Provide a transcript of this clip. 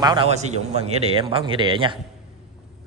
Báo đã qua sử dụng và nghĩa địa, em báo nghĩa địa nha.